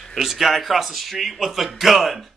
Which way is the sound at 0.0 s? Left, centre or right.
Centre.